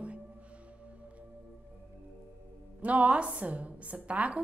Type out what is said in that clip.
Nossa, você tá com